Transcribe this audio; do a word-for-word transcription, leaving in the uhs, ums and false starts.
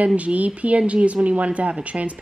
N G. P N G is when you want it to have a transparent